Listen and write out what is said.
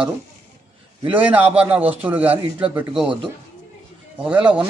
విలువైన ఆభరణాల వస్తువులు కానీ ఇంట్లో పెట్టుకోవద్దు. ఒకవేళ ఉన్న